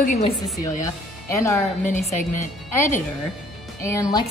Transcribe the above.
Cooking with Cecelia and our mini segment editor and Lex.